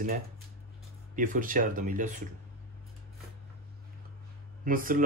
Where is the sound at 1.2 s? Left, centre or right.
Right.